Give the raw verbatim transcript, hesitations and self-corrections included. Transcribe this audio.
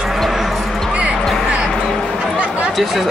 This is